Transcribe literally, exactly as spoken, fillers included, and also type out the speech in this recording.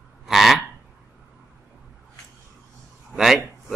Thả. Đấy.